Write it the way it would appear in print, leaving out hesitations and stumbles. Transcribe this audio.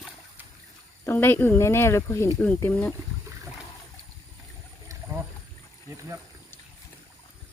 ต้องได้อึ่งแน่ๆเลยเพราะเห็นอึ่งเต็มเนี่ย เก็บเรียบ